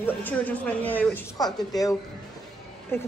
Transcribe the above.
You've got the children's menu, which is quite a good deal. Pick